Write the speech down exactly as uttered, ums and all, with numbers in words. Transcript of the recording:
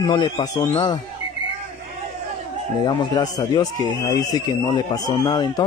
No le pasó nada. Le damos gracias a Dios que ahí sí que no le pasó nada. Entonces.